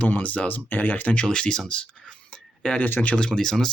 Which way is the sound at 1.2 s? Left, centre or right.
Centre.